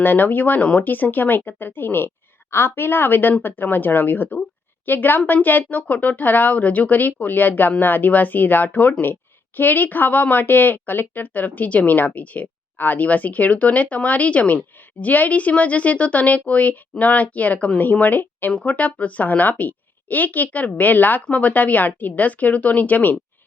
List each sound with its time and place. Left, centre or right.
0.0 s speech: left